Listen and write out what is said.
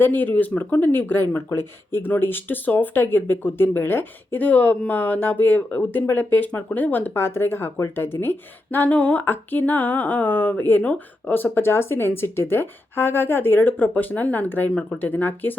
ನೀರು ಯೂಸ್ ಮಾಡಿಕೊಂಡು ನೀವು ಗ್ರೈಂಡ್ ಮಾಡ್ಕೊಳ್ಳಿ. ಈಗ ನೋಡಿ, ಇಷ್ಟು ಸಾಫ್ಟಾಗಿರಬೇಕು ಉದ್ದಿನಬೇಳೆ. ಇದು ನಾವು ಉದ್ದಿನಬೇಳೆ ಪೇಸ್ಟ್ ಮಾಡ್ಕೊಂಡಿದ್ದು ಒಂದು ಪಾತ್ರೆಗೆ ಹಾಕ್ಕೊಳ್ತಾ ಇದ್ದೀನಿ. ನಾನು ಅಕ್ಕಿನ ಏನು ಸ್ವಲ್ಪ ಜಾಸ್ತಿ ನೆನೆಸಿಟ್ಟಿದ್ದೆ, ಹಾಗಾಗಿ ಅದು ಎರಡು ಪ್ರಪೋರ್ಷನಲ್ಲಿ ನಾನು ಗ್ರೈಂಡ್ ಮಾಡ್ಕೊಳ್ತಾ ಇದ್ದೀನಿ. ಅಕ್ಕಿ.